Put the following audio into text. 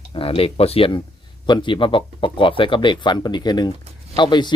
เลขพ่อเซียนเพิ่นสิมาประกอบใส่กับเลขฝันเพิ่นอีกแค่หนึ่งเอาไป